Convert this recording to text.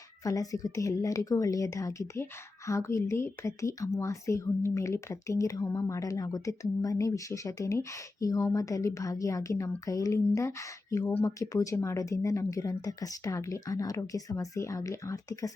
ಫಲ ಸಿಗುತ್ತೆ. ಎಲ್ಲರಿಗೂ ಒಳ್ಳೆಯದಾಗಿದೆ. ಹಾಗೂ ಇಲ್ಲಿ ಪ್ರತಿ ಅಮಾವಾಸ್ಯೆ ಹುಣ್ಣಿಮೆಯಲ್ಲಿ ಪ್ರತ್ಯಂಗಿರ ಹೋಮ ಮಾಡಲಾಗುತ್ತೆ. ತುಂಬಾ ವಿಶೇಷತೆಯೇ ಈ ಹೋಮದಲ್ಲಿ ಭಾಗಿಯಾಗಿ ನಮ್ಮ ಕೈಲಿಂದ ಈ ಹೋಮಕ್ಕೆ ಪೂಜೆ ಮಾಡೋದ್ರಿಂದ ನಮಗಿರುವಂಥ ಕಷ್ಟ ಆಗಲಿ, ಅನಾರೋಗ್ಯ ಸಮಸ್ಯೆ ಆಗಲಿ, ಆರ್ಥಿಕ.